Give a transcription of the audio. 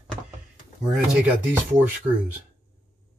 We're going to take out these four screws.